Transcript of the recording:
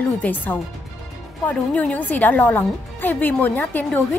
Lùi về sau. Quả đúng như những gì đã lo lắng, thay vì một nhát tiễn đưa huyết.